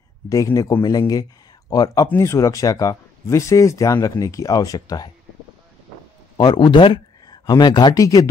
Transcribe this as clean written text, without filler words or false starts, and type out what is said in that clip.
देखने को मिलेंगे और अपनी सुरक्षा का विशेष ध्यान रखने की आवश्यकता है। और उधर हमें घाटी के।